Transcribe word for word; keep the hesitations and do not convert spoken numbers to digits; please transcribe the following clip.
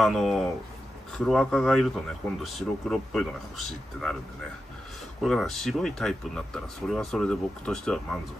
あの、黒赤がいるとね、今度白黒っぽいのが欲しいってなるんでね。これが白いタイプになったら、それはそれで僕としては満足。